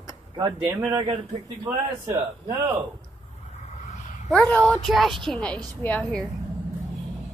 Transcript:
God damn it, I gotta pick the glass up. No. Where's the old trash can that used to be out here?